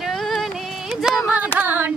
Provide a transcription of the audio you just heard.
रुनी जमल।